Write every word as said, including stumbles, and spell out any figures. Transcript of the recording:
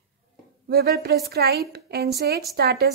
We will prescribe N SAIDs, that is